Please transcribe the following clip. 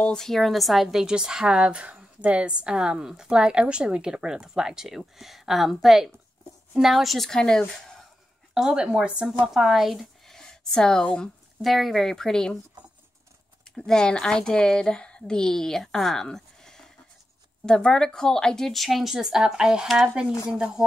Here on the side, they just have this flag. I wish they would get rid of the flag too. But now it's just kind of a little bit more simplified. So very, very pretty. Then I did the vertical. I did change this up. I have been using the